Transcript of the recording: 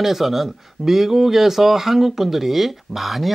에서는 미국에서 한국 분들이 많이